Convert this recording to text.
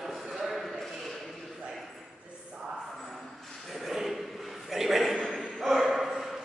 He ordered the 8 and he was like, just saw someone. Ready? Ready, ready? Go.